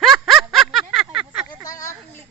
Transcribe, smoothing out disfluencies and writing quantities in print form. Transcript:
Sakit ang aking.